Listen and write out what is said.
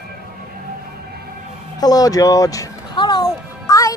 Hello, George. Hello.